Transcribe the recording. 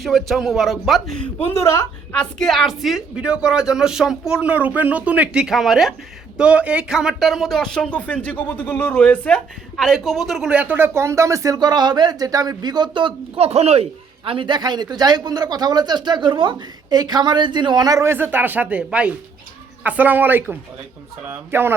শুভেচ্ছা ও মুবারকবাদ। বন্ধুরা, আজকে আসছি ভিডিও করার জন্য সম্পূর্ণরূপে নতুন একটি খামারে। তো এই খামারটার মধ্যে অসংখ্য ফেন্সি কবুতরগুলো রয়েছে, আর এই কবুতরগুলো এতটা কম দামে সেল করা হবে যেটা আমি বিগত কখনোই আমি দেখাইনি। তো যাই হোক বন্ধুরা, কথা বলার চেষ্টা করব এই খামারের যিনি অনার রয়েছে তার সাথে। ভাই, আসসালামু আলাইকুম। ওয়ালাইকুম সালাম। কেমন?